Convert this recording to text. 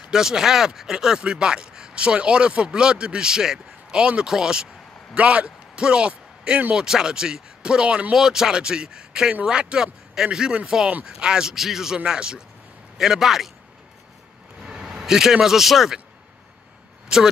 Doesn't have an earthly body. So in order for blood to be shed on the cross, God put off immortality, put on mortality, came wrapped up in human form as Jesus of Nazareth, in a body. He came as a servant to